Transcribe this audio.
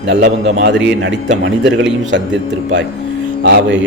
நல்லவங்க மாதிரியே நடித்த மனிதர்களையும் சந்தித்திருப்பாய். அவை